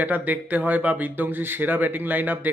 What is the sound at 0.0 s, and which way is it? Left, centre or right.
Speech, right.